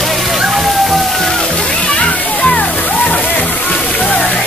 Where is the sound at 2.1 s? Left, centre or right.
Left.